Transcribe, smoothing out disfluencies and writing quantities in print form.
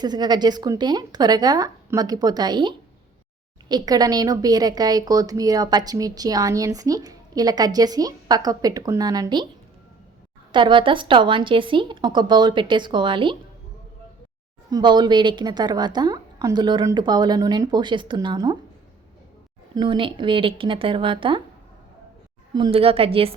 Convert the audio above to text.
పీసెస్గా కట్ చేసుకుంటే త్వరగా మగ్గిపోతాయి. ఇక్కడ నేను బీరకాయ, కొత్తిమీర, పచ్చిమిర్చి, ఆనియన్స్ని ఇలా కట్ చేసి పక్కకు పెట్టుకున్నానండి. తర్వాత స్టవ్ ఆన్ చేసి ఒక బౌల్ పెట్టేసుకోవాలి. బౌల్ వేడెక్కిన తర్వాత అందులో 2 పావుల నూనెను పోసేస్తున్నాను. నూనె వేడెక్కిన తర్వాత ముందుగా కట్ చేసిన